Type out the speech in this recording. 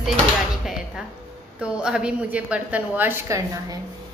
से बिरयानी खाया था, तो अभी मुझे बर्तन वॉश करना है।